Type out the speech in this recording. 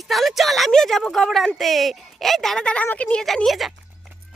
তাহলে চল, আমিও যাবো গোবর আনতে। এই দাঁড়া দাঁড়া, আমাকে নিয়ে যা, নিয়ে যা।